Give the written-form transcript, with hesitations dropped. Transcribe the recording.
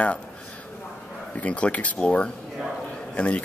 App. You can click Explore, and then you